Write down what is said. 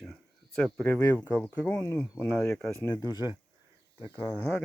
Це прививка в крону, вона якась не дуже така гарна.